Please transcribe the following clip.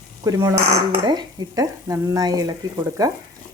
കുരുമുളക് പൊടി കൂടെ ഇട്ട് നന്നായി ഇളക്കി കൊടുക്കുക.